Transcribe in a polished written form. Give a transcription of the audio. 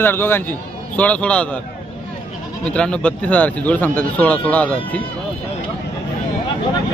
हजार दोघांची, 16-16 हजार. मित्रांनो, 32,000ची जोड सांगतात, 16-16 हजारची.